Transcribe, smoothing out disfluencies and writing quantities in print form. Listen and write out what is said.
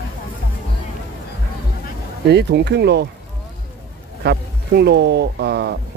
อันนี้ถุงครึ่งโล ครับครึ่งโล